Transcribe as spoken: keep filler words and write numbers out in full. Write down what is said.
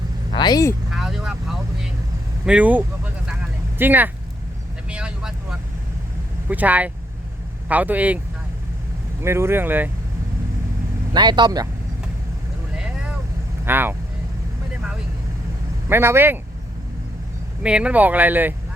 อะไร ข่าวที่ว่าเผาตัวเอง ไม่รู้ อยู่อำเภอกระสังอะไร จริงนะ แต่เมียเขาอยู่บ้านตรวจ ผู้ชาย เผาตัวเอง ใช่ ไม่รู้เรื่องเลยนายไอ้ต้อมเหรอ ไม่รู้แล้ว อ้าว ไม่ได้มาวิ่ง ไม่มาวิ่ง ไม่เห็นมันบอกอะไรเลย